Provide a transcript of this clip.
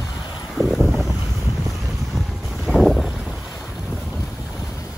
(no speech)